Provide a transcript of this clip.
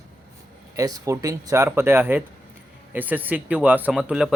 S 14, चार पदे आहेत. SSC किंवा समतुल्य.